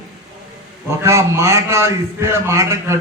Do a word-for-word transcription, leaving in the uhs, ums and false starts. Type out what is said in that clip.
ఒక మాట ఇస్తే మాట.